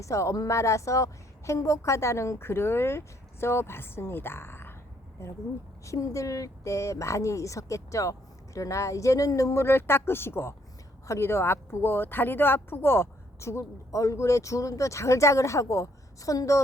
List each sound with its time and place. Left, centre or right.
0.0 s speech: left
5.8 s speech: left